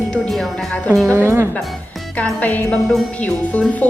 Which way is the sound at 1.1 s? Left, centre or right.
Right.